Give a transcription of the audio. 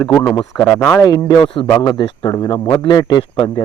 ಎಲ್ಲರಿಗೂ ನಮಸ್ಕಾರ. ನಾಳೆ ಇಂಡಿಯಾ ವರ್ಸಸ್ ಬಾಂಗ್ಲಾದೇಶ್ ನಡುವಿನ ಮೊದಲನೇ ಟೆಸ್ಟ್ ಪಂದ್ಯ.